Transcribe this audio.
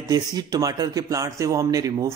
देसी टमाटर के प्लांट थे वो हमने रिमूव।